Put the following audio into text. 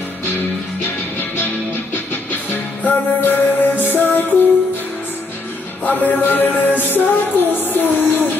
I've been running in circles. I've been running in circles for you.